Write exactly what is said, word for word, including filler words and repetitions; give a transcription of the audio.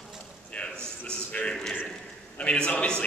Yeah, this, this is very weird. I mean, it's obviously.